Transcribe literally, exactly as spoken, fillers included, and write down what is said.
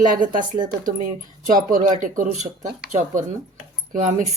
लागत असलं तर तुम्ही चॉपर वाटे करू शकता, चॉपरनं किंवा मिक्स.